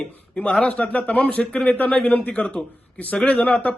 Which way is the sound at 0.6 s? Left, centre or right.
Left.